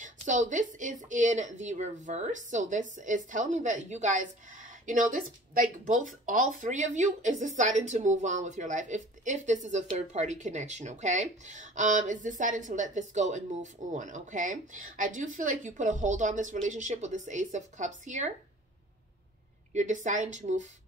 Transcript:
So this is in the reverse. So this is telling me that you guys, you know, this, like both, all three of you is deciding to move on with your life. If this is a third party connection, okay? Is deciding to let this go and move on, okay? I do feel like you put a hold on this relationship with this Ace of Cups here. You're deciding to move.